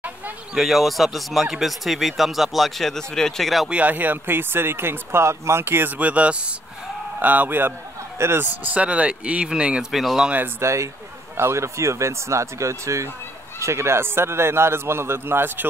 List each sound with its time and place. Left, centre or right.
0.6 s speech: centre
3.8 s speech: right
5.9 s a man's voice: right
8.7 s speech: right
10.6 s a man's voice: right